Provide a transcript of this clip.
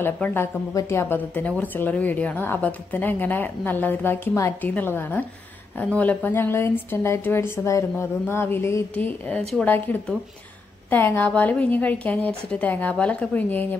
നൂലപ്പം ഉണ്ടാക്കുമ്പോൾ പറ്റിയ അബദ്ധത്തിനെ കുറിച്ചുള്ളൊരു വീഡിയോ ആണ്. അബദ്ധത്തിനെ എങ്ങനെ നല്ലതാക്കി മാറ്റി എന്നുള്ളതാണ്. നൂലപ്പം ഞങ്ങൾ ഇൻസ്റ്റൻ്റായിട്ട് മേടിച്ചതായിരുന്നു. അതൊന്ന് ആവിയിൽ കയറ്റി ചൂടാക്കി എടുത്തു. തേങ്ങാപ്പാൽ പിഴിഞ്ഞ് കഴിക്കാൻ വിചാരിച്ചിട്ട് തേങ്ങാപ്പാലൊക്കെ പിഴിഞ്ഞ് കഴിഞ്ഞപ്പോൾ